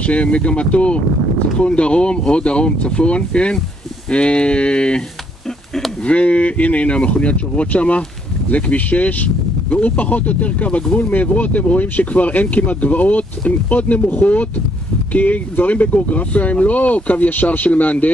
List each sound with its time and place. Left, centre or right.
0.0 s speech: left
6.0 s speech: left
17.6 s speech: left